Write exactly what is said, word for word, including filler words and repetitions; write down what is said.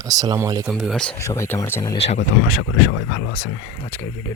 আসসালামু আলাইকুম ভিউয়ার্স, সবাইকে আমার চ্যানেলে স্বাগতম। আশা করি সবাই ভালো আছেন। আজকের ভিডিও।